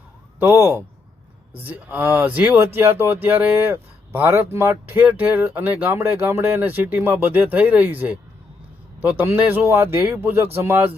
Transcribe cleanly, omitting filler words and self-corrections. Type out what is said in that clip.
તો જીવ હત્યા તો અત્યારે ભારતમાં ઠેર ઠેર અને ગામડે ગામડે અને સિટીમાં બધે થઈ રહી છે. તો તમને શું આ દેવી પૂજક સમાજ?